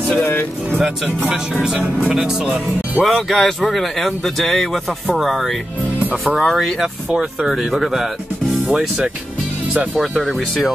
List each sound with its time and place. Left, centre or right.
0.2 s speech: left
0.7 s speech: centre
2.1 s speech: centre